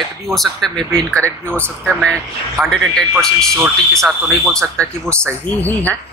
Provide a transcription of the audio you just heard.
भी हो सकते हैं, may be incorrect भी हो सकते हैं। मैं 110% श्योरिटी के साथ तो नहीं बोल सकता कि वो सही ही है।